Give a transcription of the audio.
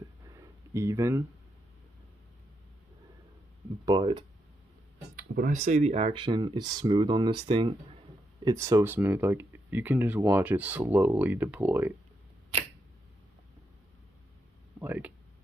even, but when I say the action is smooth on this thing, it's so smooth. Like, you can just watch it slowly deploy. Like,